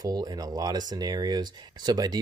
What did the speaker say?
In a lot of scenarios. So by